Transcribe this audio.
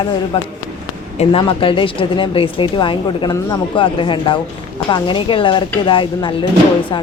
എന്നാൽ മക്കളുടെ ഇഷ്ടത്തിന് ബ്രേസ്ലെറ്റ് വാങ്ങിക്കൊടുക്കണമെന്ന് നമുക്കും ആഗ്രഹം ഉണ്ടാവും. അപ്പോൾ അങ്ങനെയൊക്കെ ഉള്ളവർക്ക് ഇത് നല്ലൊരു ചോയ്സാണ്.